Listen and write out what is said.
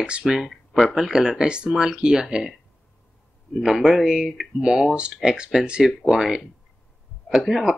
में purple colour का इस्तेमाल किया है। Number 8, most expensive coin. अगर आप